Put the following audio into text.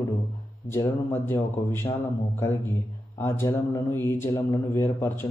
జలముల మధ్య ఒక విశాలము కలిగి ఆ జలములను ఈ జలములను వేరుపరచెను.